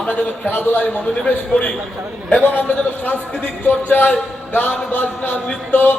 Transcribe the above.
আমরা যেন খেলাধুলায় মনোনিবেশ করি এবং আমরা যেন সাংস্কৃতিক চর্চায় গান, বাজনা, নৃত্য।